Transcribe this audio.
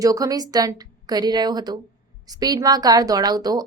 જોખમી સ્ટન્ટ કરી રહ્યો હતો. સ્પીડમાં કાર દોડાવતો.